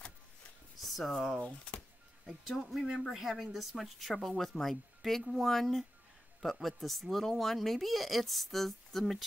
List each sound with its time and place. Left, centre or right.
0.7 s speech: centre
1.4 s speech: left
2.2 s speech: centre